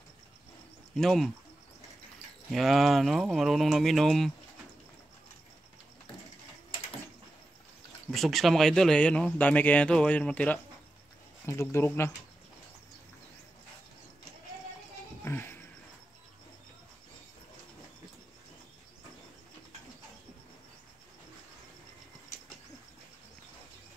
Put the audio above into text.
Inom. Yan, oh, marunong na uminom. Busog sila mga idol eh. Ayan, oh. Dami kaya ito. Ayan, matira. Ang dugdurog na.